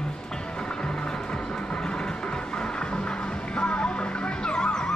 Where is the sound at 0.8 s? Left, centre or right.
Left.